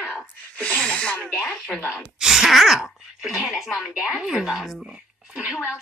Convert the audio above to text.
We can't ask Mom and Dad for a loan. How? We can't ask Mom and Dad for a loan. And who else?